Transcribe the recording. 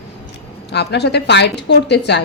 আপনার সাথে ফাইট করতে চায়।